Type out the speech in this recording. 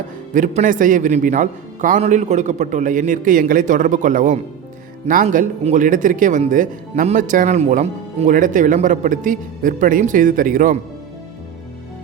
விற்பனை செய்ய விரும்பினால் காணொளியில் கொடுக்கப்பட்டுள்ள எண்ணிற்கு எங்களை தொடர்பு கொள்ளவும். நாங்கள் உங்கள் இடத்திற்கே வந்து நம்ம சேனல் மூலம் உங்கள் இடத்தை விளம்பரப்படுத்தி விற்பனையும் செய்து தருகிறோம்.